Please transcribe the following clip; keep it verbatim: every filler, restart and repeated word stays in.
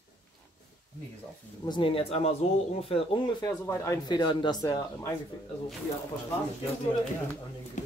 Wir müssen den jetzt einmal so ungefähr, ungefähr so weit einfedern, dass er im Eingefedert, also hier auf der Straße stehen würde.